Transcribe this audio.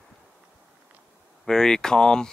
Very calm.